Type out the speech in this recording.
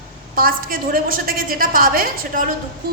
পাস্টকে ধরে বসে থেকে যেটা পাবে সেটা হলো দুঃখ।